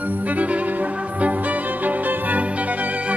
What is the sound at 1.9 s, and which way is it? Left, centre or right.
Music, right.